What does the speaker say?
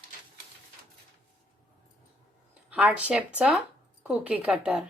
Heart शेपचं cookie cutter.